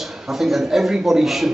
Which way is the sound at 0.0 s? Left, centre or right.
Centre.